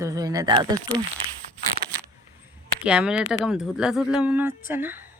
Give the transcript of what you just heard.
না, তাও তো একটু ক্যামেরাটা কেমন ধুতলা ধুতলা মনে হচ্ছে না?